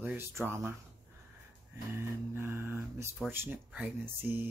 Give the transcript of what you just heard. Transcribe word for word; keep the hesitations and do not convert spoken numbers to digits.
There's drama and uh, misfortunate pregnancy.